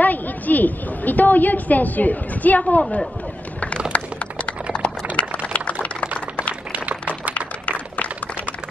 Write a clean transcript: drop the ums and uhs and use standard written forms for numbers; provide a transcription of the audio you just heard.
第1位、伊藤裕樹選手、土屋ホーム。